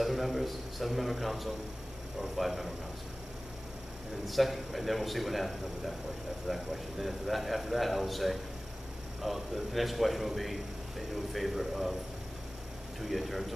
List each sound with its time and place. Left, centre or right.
0.0 s a man's voice: centre
4.3 s a man's voice: centre
13.0 s a man's voice: centre